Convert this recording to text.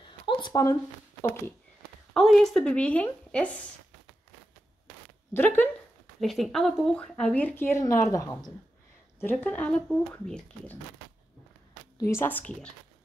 Ontspannen. Oké. Allereerste beweging is drukken richting elleboog en weer keren naar de handen. Drukken, elleboog, weer keren. Doe je 6 keer.